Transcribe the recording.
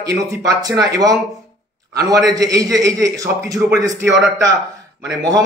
NOC পাচ্ছে না এবং আনোয়ারের যে এই যে সব কিছুর উপরে যে স্টে অর্ডারটা মানে।